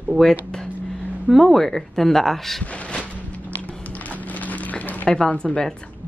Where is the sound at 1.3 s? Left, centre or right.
Centre.